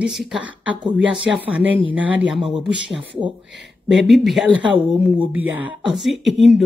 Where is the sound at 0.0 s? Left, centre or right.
Centre.